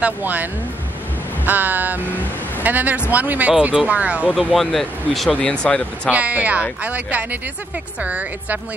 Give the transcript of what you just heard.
That one. And then there's one we might see tomorrow. Well, the one that we show the inside of the top thing, right? I like that. And it is a fixer. It's definitely